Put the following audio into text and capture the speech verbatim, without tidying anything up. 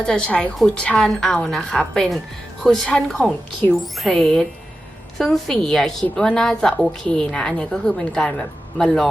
จะใช้ cushion เอานะคะ เป็น cushion ของ Q Press ซึ่งสีอะคิดว่าน่าจะโอเคนะ อันนี้ก็คือเป็นการแบบมาลอง